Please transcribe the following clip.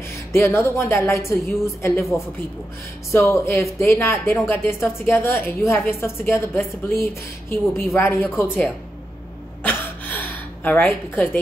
They're another one that like to use and live off of people. So if they don't got their stuff together and you have your stuff together, best to believe he will be riding your coattail. All right? Because they